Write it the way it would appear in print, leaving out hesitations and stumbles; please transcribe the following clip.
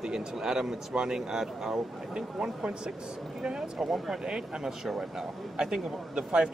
The Intel Atom, it's running at, I think, 1.6 gigahertz or 1.8, I'm not sure right now. I think the 5.